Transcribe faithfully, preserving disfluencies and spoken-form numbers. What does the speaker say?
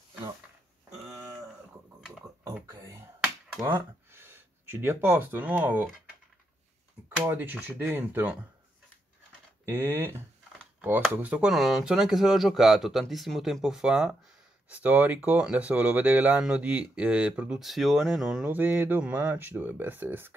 No. Uh, qua, qua, qua, ok, qua C D a posto, nuovo, il codice c'è dentro e posto. Questo qua non, non so neanche se l'ho giocato tantissimo tempo fa, storico. Adesso volevo vedere l'anno di eh, produzione, non lo vedo, ma ci dovrebbe essere scritto.